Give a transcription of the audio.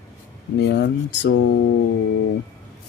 Yan. So,